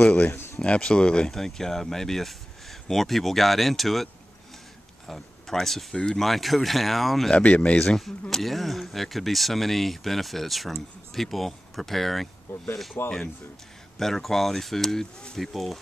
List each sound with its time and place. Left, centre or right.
0.0 s speech: left
0.3 s a sound: left
0.6 s speech: centre
1.3 s speech: centre
7.2 s speech: left
8.3 s speech: centre
12.5 s speech: left
13.9 s speech: centre